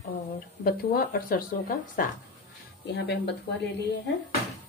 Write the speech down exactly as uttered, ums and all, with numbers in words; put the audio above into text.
और बथुआ और सरसों का साग। यहाँ पे हम बथुआ ले लिए हैं।